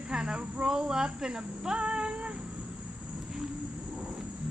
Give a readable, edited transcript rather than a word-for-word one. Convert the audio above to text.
Kind of roll up in a bun.